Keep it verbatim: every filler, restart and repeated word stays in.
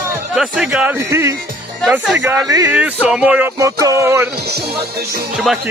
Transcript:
Да се гали, да се гали со мојот мотор. Шумаки.